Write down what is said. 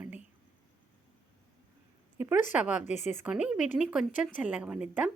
ఇప్పుడు stove off చేసేసుకొని వీటిని కొంచెం చల్లగా వనిద్దాం.